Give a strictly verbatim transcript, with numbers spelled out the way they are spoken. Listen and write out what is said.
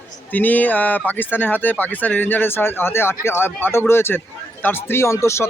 তিনি আহ, পাকিস্তানের হাতে, পাকিস্তান রেঞ্জারের হাতে আটকে আ- আটক রয়েছেন। তার স্ত্রী অন্তঃসত্ত্বা।